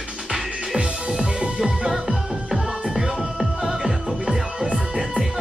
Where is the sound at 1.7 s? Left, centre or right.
Right.